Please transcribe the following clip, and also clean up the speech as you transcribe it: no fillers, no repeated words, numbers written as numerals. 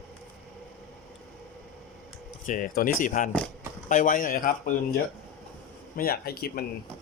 โอเค ตัวนี้ 4,000 ไปไวหน่อยนะครับ ปืนเยอะ ไม่อยากให้คลิปมัน